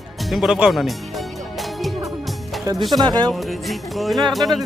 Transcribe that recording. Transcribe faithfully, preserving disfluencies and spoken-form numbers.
তুমি বরফ খাও না নি? দিছে না কেউ?